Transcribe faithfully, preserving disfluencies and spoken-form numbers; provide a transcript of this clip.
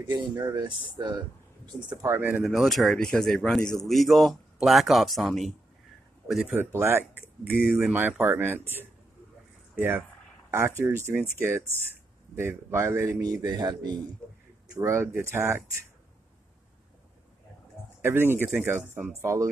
They're getting nervous, the police department and the military, because they run these illegal black ops on me, where they put black goo in my apartment. They have actors doing skits. They've violated me. They had me drugged, attacked. Everything you could think of, from following.